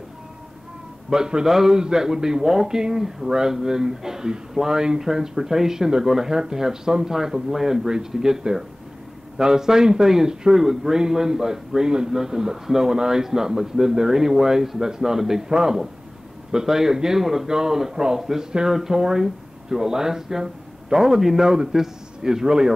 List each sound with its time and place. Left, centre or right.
1.1 s speech: centre